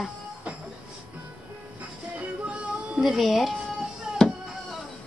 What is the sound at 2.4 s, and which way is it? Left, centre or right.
Music, right.